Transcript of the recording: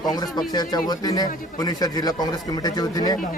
काँग्रेस पक्षाच्या वतीने, पुणे शहर जिल्हा काँग्रेस कमिटीच्या वतीने.